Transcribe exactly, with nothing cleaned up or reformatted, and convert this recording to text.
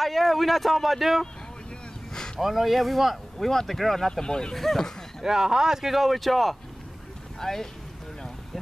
Yeah, we not talking about them. Oh no, yeah, we want we want the girl, not the boy. Yeah, Hans can go with y'all. I, you know.